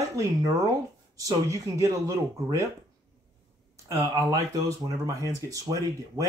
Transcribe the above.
Slightly knurled, so you can get a little grip. I like those whenever my hands get sweaty, get wet.